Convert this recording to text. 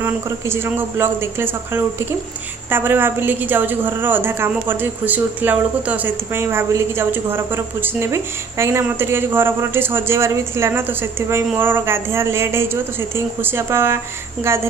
ମାନଙ୍କର କିଛି ଜଣଙ୍କ ବ୍ଲଗ୍ ଦେଖିଲେ ସକାଳୁ ଉଠିକି। ତାପରେ ଭାବିଲି କି ଯାଉଛି ଘରର ଅଧା କାମ କରିଦେବି ଖୁସି ଉଠିଲା ବେଳକୁ। ତ ସେଥିପାଇଁ ଭାବିଲି କି ଯାଉଛି ଘର ଫର ପୋଛି ନେବି, କାହିଁକିନା ମୋତେ ଟିକେ ଆଜି ଘର ଫର ଟିକେ ସଜେଇବାର ବି ଥିଲା ନା, ତ ସେଥିପାଇଁ ମୋର ଗାଧେଇବା ଲେଟ୍ ହେଇଯିବ। ତ ସେଥିପାଇଁ ଖୁସି ବାପା ଗାଧେଇଲା।